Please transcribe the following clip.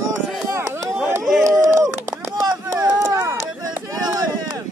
Ты можешь! Это сделаешь!